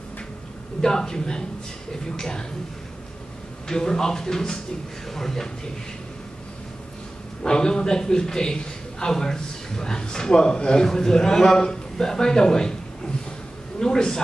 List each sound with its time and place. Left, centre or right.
0.7 s a man's voice: centre
3.6 s a man's voice: centre
7.4 s a man's voice: centre